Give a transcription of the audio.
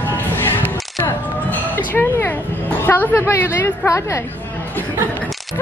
Turn here. Tell us about your latest project.